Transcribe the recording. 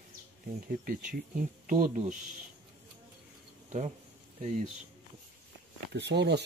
Tem que repetir em todos, tá? É isso. Pessoal, nós